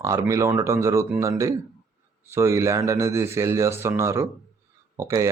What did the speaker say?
ఆర్మీలో ఉండటం జరుగుతుందండి. సో ఈ ల్యాండ్ అనేది సేల్ చేస్తున్నారు. ఒక.